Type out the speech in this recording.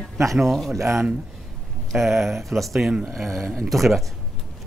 نحن الآن فلسطين انتخبت.